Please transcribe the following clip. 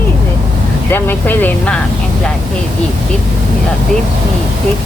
แต่ไม่เคยเล่นมากไอ้จ่ายที่20 10 20